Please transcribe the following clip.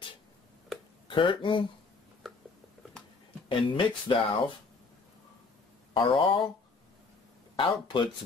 Curtain, and MixValve are all outputs